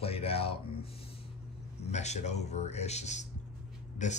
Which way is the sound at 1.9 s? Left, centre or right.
Left.